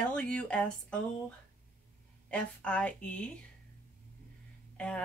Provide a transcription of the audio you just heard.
Lusofie.